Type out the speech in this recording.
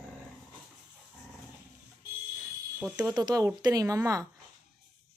পড়তে পড়তে তো আর উঠতে নেই মাম্মা।